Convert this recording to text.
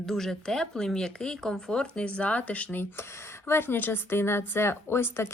Дуже теплий, м'який, комфортний, затишний. Верхня частина — це ось такий.